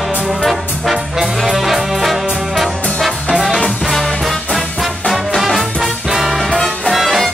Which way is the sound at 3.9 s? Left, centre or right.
Centre.